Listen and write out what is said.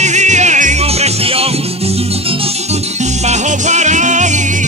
Vivía en opresión bajo Faraón.